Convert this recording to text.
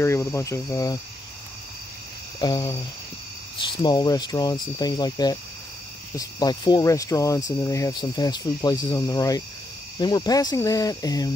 Area with a bunch of small restaurants and things like that. Just like 4 restaurants, and then they have some fast food places on the right. Then we're passing that, and